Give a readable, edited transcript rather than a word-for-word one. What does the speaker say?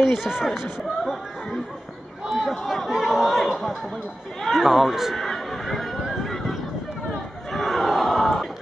It's a Oh, it's.